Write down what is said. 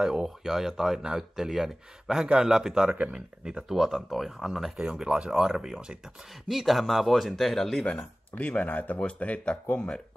Tai ohjaaja tai näyttelijä, niin vähän käyn läpi tarkemmin niitä tuotantoja, annan ehkä jonkinlaisen arvion sitten. Niitähän mä voisin tehdä livenä, että voisitte heittää.